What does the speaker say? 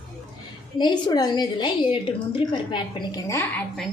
நெய் சூடாதுமே இதில் 7-8 முந்திரி பருப்பு ஆட் பண்ணிக்கோங்க. ஆட் பண்ணி.